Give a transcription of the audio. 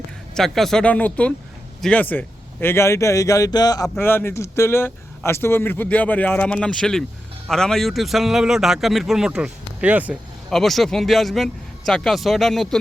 চাক্কা ছটা নতুন, ঠিক আছে। এই গাড়িটা আপনারা নিতে হলে আসতে হবে মিরপুর দিয়াবাড়ি। আর আমার নাম সেলিম, আর আমার ইউটিউব চ্যানেল হলো ঢাকা মিরপুর মোটরস, ঠিক আছে। অবশ্যই ফোন দিয়ে আসবেন। চাকা ছটা নতুন।